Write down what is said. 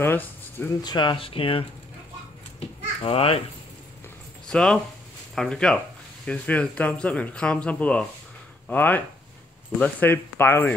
Throw in the trash can. Alright. So, time to go. Give this video a thumbs up and comments down below. Alright. Let's say bye.